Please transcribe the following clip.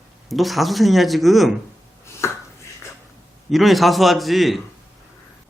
너 사수생이야 지금. 이러니 사수하지.